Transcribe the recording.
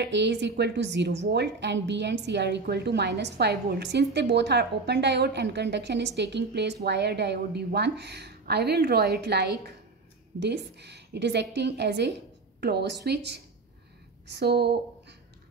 A is equal to 0 volt and B and C are equal to minus 5 volt. Since they both are open diode and conduction is taking place via diode D1, I will draw it like this. It is acting as a closed switch. So